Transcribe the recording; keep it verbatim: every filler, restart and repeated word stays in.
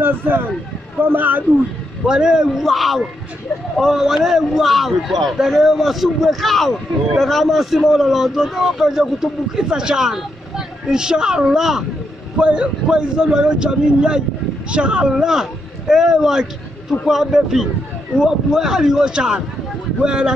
Sana kwa maadui wale wao wale wao dage wasubwe kao daga masimo loloto kaje kutumbukiza chana inshallah kwa kwa hizo nayo jamii nyai inshallah eh waki tukwa bepi wa aliyo chana. Wela.